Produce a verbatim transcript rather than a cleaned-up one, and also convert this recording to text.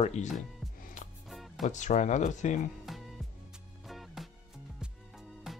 Easy. Let's try another theme.